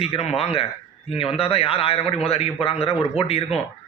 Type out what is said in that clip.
சீக்கிரம் வாங்க. நீங்கள் வந்தால் தான் யார் 1000 கோடி முதல் அடிக்க போகிறாங்கிற ஒரு போட்டி இருக்கும்.